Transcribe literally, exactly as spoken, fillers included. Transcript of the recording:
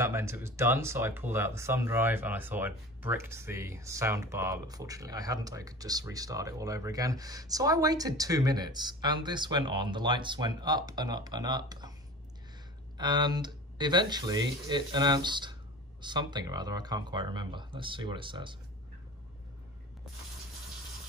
That meant it was done, so I pulled out the thumb drive and I thought I'd bricked the sound bar, but fortunately I hadn't. I could just restart it all over again. So I waited two minutes and this went on. The lights went up and up and up, and eventually it announced something or other. I can't quite remember. Let's see what it says.